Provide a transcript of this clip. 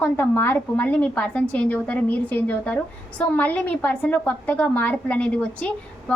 కొంత మార్పు, మళ్ళీ మీ పర్సన్ చేంజ్ అవుతారు, మీరు చేంజ్ అవుతారు. సో మళ్ళీ మీ పర్సన్లో కొత్తగా మార్పులు అనేది వచ్చి.